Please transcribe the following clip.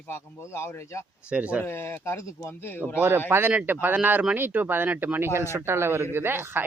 பார்க்கும்போது ஆவரேஜா சரி சார். ஒரு கருதுக்கு வந்து ஒரு 18, 16 மணி டு 18 மணிகள் சுற்றளவு இருக்குது.